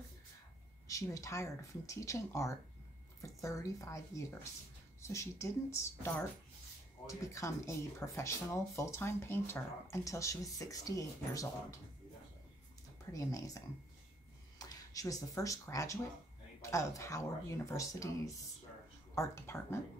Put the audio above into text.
She retired from teaching art for 35 years, so she didn't start to become a professional full-time painter until she was 68 years old. Pretty amazing. She was the first graduate of Howard University's art department.